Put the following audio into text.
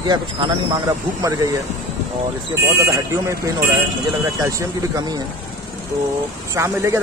गया, कुछ खाना नहीं मांग रहा, भूख मर गई है और इसके बहुत ज़्यादा हड्डियों में पेन हो रहा है। मुझे लग रहा है कैल्शियम की भी कमी है। तो शाम में लेके।